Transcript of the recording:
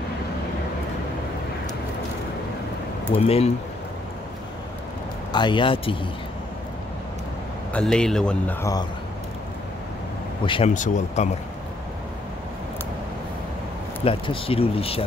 ومن آياته الليل والنهار والشمس والقمر. لا تسجدوا.